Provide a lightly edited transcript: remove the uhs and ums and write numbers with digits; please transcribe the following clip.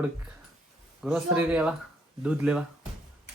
થોડીક ગ્રોસરી લેવા, દૂધ લેવા.